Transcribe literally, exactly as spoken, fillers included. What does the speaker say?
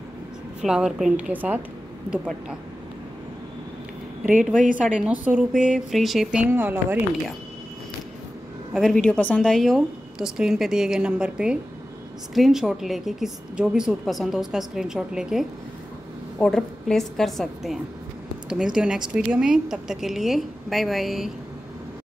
Flower print के साथ दुपट्टा। Rate वही साढ़े नौ सौ रुपये, free shipping all over India. अगर वीडियो पसंद आई हो तो स्क्रीन पे दिए गए नंबर पे स्क्रीनशॉट लेके, किस जो भी सूट पसंद हो उसका स्क्रीनशॉट लेके ऑर्डर प्लेस कर सकते हैं। तो मिलती हूँ नेक्स्ट वीडियो में, तब तक के लिए बाय बाय।